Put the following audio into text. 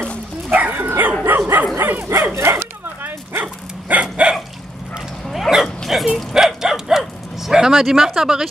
Hör mal, die macht aber richtig.